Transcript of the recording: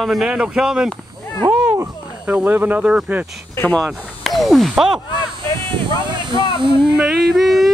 Nando coming. Woo! He'll live another pitch. Come on. Oh! Maybe.